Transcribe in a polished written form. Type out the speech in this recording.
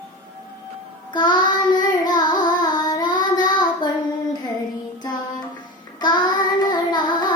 Kannada Radha Pandharicha Kannada.